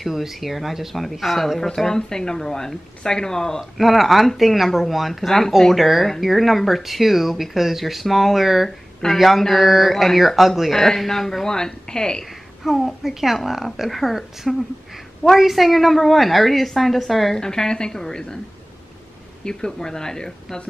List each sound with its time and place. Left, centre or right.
0.0 s speech: centre
2.0 s speech: centre
3.7 s speech: centre
8.6 s speech: centre
12.6 s speech: centre
17.4 s speech: centre
19.4 s speech: centre